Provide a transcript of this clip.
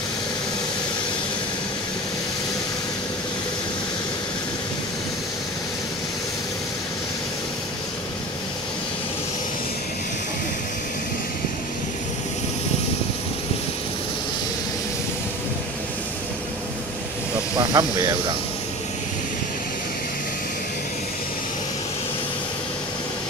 Paham gaya urang.